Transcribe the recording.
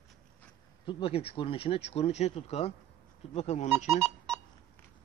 Tut bakayım çukurun içine. Çukurun içine tut Kaan. Tut bakalım onun içine.